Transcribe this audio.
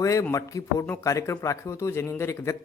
મટકી ફોડનો કાર્યક્રમ રાખ્યો હતો, જેની અંદર એક વ્યક્તિ.